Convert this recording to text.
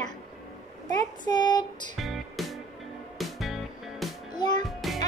That's it. Yeah.